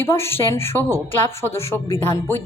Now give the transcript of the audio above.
বিভাস সেন সহ ক্লাব সদস্য বিধান বৈদ্য।